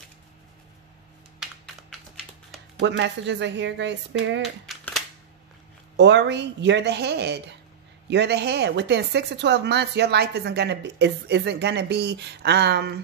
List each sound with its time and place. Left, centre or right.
1.4 s typing: centre
2.8 s a woman's voice: right
4.4 s a sound: centre
5.9 s a woman's voice: right